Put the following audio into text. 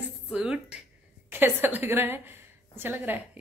Suit कैसा लग रहा है? अच्छा लग रहा है।